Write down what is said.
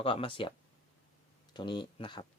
ก็มาเสียบตัวนี้นะครับ